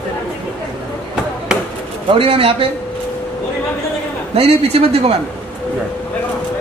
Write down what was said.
Gauri ma'am यहाँ पे। नहीं नहीं, पीछे मत देखो मैम।